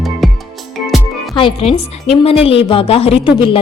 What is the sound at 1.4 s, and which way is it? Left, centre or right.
Speech, centre.